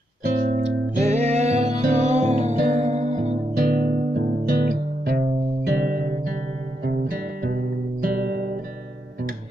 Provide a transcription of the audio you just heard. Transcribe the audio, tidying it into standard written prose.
There.